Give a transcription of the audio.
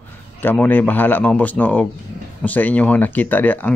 Kamo ni bahala, mga boss, no, og unsa inyong nakita diya. Ang